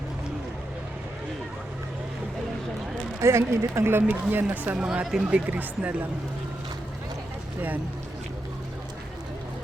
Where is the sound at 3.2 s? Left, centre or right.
Right.